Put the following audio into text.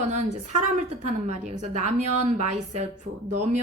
거는 이제 사람을 뜻하는 말이에요. 그래서 나면 myself, 너면.